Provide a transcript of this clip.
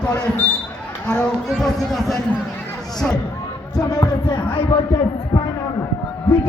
College আরো উপস্থিত আছেন। জমে উঠেছে high voltage final.